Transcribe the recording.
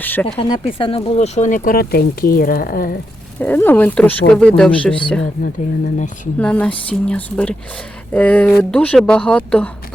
Так, а написано було, що вони коротенькі, Іра. Ну, він трошки видовжився. Помідор, ладно, даю на насіння. На насіння збери. Дуже багато.